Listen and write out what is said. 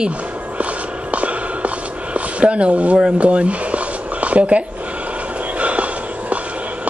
Don't know where I'm going. You okay?